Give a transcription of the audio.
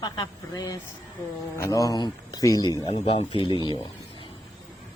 Napaka-presko. Ano ang feeling? Ano ba ang feeling niyo?